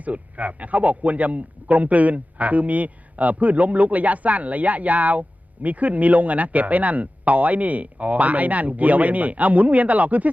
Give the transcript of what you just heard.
สุด ครับ เขาบอกควรจะกลมกลืน ฮะ คือมีพืชล้มลุกระยะสั้น ระยะยาว มีขึ้นมีลงอะนะเก็บไอ้นั่น ต่อไอ้นี่ อ๋อ ปะไอ้นั่น ให้มัน เกี่ยวไอ้นี่หมุนเวียนตลอดคือทฤ